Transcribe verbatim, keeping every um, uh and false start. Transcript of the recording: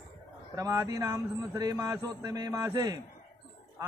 प्रमादीनां संवत्सरे मासोत्तमे मासे।